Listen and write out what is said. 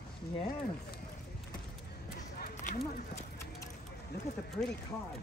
Yes. Come on. Look at the pretty car.